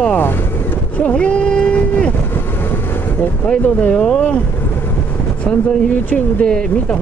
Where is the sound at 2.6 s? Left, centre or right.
Left.